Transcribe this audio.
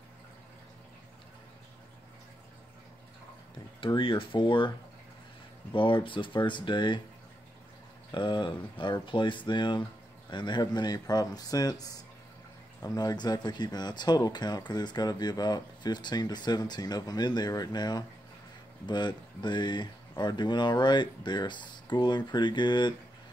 3 or 4 barbs the first day. I replaced them, and there haven't been any problems since. I'm not exactly keeping a total count because there's got to be about 15 to 17 of them in there right now. But they are doing all right. They're schooling pretty good.